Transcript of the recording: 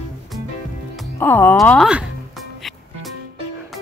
Aww.